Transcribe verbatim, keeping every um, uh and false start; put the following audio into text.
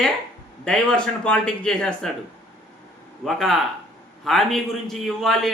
Diversion politics చేసేస్తాడు. ఒక హామీ గురించి ఇవ్వాలి.